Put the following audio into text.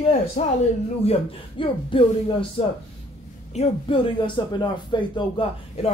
Yes, hallelujah. You're building us up. You're building us up in our faith, oh God, in our